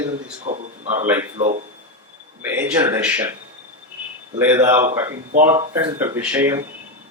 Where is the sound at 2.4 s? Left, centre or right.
Centre.